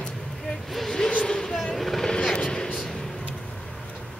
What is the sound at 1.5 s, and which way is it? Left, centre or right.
Speech, centre.